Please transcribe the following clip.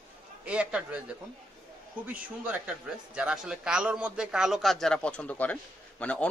এই একটা ড্রেস দেখুন, খুবই সুন্দর একটা ড্রেস। যারা আসলে কালোর মধ্যে কালো কাজ যারা পছন্দ করেন, মানে।